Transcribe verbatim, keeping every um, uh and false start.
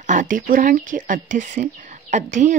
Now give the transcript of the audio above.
आदि पुराण के अध्ययन अध्ययन।